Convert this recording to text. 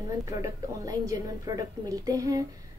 Product online genuine product मिलते हैं।